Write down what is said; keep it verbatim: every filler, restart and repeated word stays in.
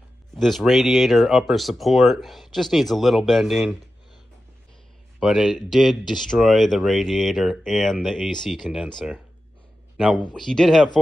This radiator upper support just needs a little bending, but it did destroy the radiator and the A C condenser. Now, he did have full